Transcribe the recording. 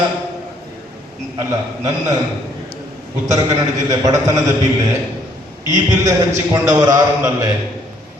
ಅಲ್ಲ, ನನ್ನ ಉತ್ತರ ಕನ್ನಡ ಜಿಲ್ಲೆ ಬಡತನದ ಬಿಲ್ಲೆ, ಈ ಬಿಲ್ಲೆ ಹಂಚಿಕೊಂಡವರಾರು ನಲ್ಲೆ.